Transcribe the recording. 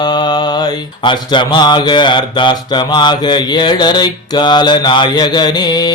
அஷ்டமாக அர்த்தாஷ்டமாக ஏழரை கால நாயகனே.